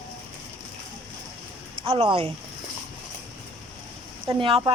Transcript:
อร่อย จะเหนียวไป